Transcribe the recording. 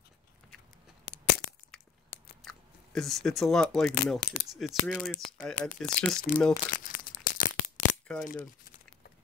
It's a lot like milk. It's just milk, kind of.